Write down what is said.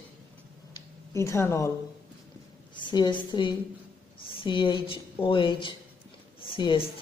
Ethanol CH3 CHOH CH3।